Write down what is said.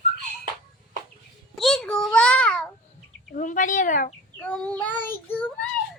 কি ঘুমাও? ঘুম পাড়িয়ে দাও। ঘুমাই ঘুমাই।